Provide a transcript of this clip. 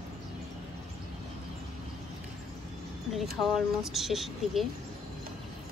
Already খাওয়া almost শেষের দিকে।